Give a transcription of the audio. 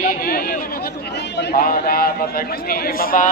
పాదాపదగ్ని.